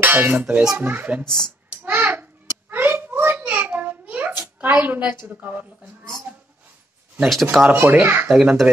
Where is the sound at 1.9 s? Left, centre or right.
Right.